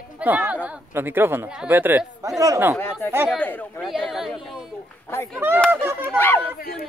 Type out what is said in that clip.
No, los micrófonos, los voy a traer. No.